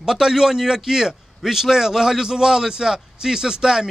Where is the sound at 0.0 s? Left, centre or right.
Centre.